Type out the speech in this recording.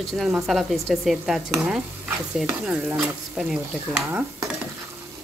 அந்த மசாலா பேஸ்ட்டை சேர்த்தாச்சுங்க. இப்போ சேர்த்து நல்லா மிக்ஸ் பண்ணி விட்டுக்கலாம்.